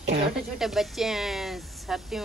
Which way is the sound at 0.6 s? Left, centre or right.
Centre.